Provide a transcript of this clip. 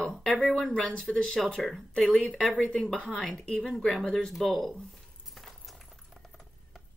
Everyone runs for the shelter. They leave everything behind, even Grandmother's bowl.